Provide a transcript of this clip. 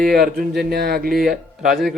ಅರ್ಜುನ್ ಜನ್ಯ ಆಗಲಿ, ರಾಜೇಶ್.